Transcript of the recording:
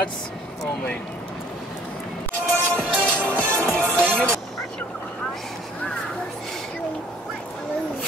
That's only.